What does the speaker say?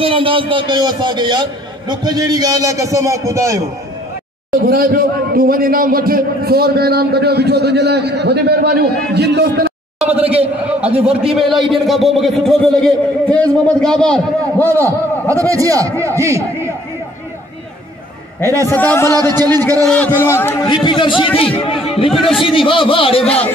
انداز ٿا ڪيو اسان کي يار، ڏک جهڙي ڳالهه آ، قسم آ خدا جو. گهرائي پيو، تون وڃ انعام وٺ، 100 روپيا انعام ڪڍيو بيٺو تنهنجي لاء، وڏي مهربانيون جن دوستن. سلامت رکي. اڄ وردي ۾ الاهي ڏينهن کان پوء مونکي سٺو پيو لڳي. فيض محمد گابار، واه واه، هٿ پئجي آ جي. هيڏا صدام ملاح تي چئلينج ڪري رهيو پهلوان رپيٽر شيدي، رپيٽر شيدي، واه واه اڙي واه.